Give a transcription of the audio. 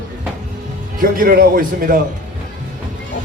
경기를 하고 있습니다.